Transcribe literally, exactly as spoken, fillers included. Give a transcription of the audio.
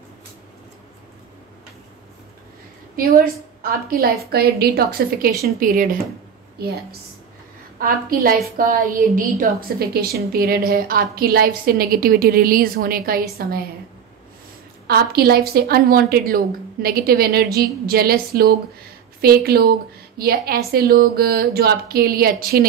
Viewers, आपकी life का ये डिटॉक्सिफिकेशन पीरियड है। यस, आपकी लाइफ का ये डिटॉक्सिफिकेशन पीरियड है। आपकी लाइफ से नेगेटिविटी रिलीज होने का ये समय है। आपकी लाइफ से अनवांटेड लोग, negative energy, jealous लोग, फेक लोग या ऐसे लोग जो आपके लिए अच्छे नहीं।